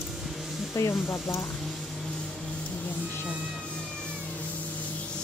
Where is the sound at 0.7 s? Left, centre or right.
Left.